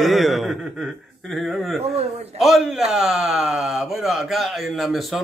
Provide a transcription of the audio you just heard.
Video. Vamos de vuelta. ¡Hola! Bueno, acá en la Maison.